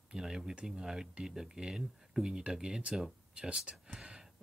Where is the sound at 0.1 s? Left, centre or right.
Centre.